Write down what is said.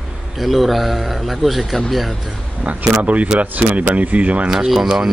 E allora la cosa è cambiata. Ma c'è una proliferazione di panifici, ma nascono da ogni